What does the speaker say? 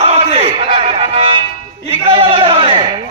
मंत्री। ई का बोले?